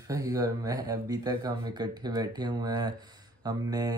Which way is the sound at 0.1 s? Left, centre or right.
Centre.